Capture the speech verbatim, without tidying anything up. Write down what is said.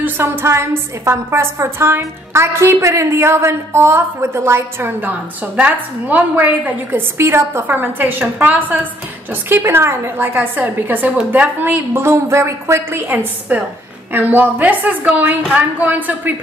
Sometimes, if I'm pressed for time, I keep it in the oven off with the light turned on. So that's one way that you could speed up the fermentation process. Just keep an eye on it, like I said, because it will definitely bloom very quickly and spill. And while this is going, I'm going to prepare.